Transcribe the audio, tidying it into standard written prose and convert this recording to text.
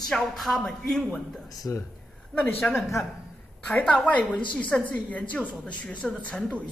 教他们英文的。是。那你想想看，台大外文系甚至研究所的学生的程度。